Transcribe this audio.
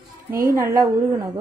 நெய் நல்லா உருகுனதும்.